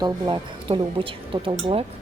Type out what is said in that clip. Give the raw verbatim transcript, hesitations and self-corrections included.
Total Black. Хто любить Total Black.